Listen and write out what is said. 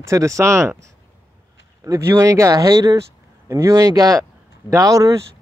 To the science. And if you ain't got haters and you ain't got doubters,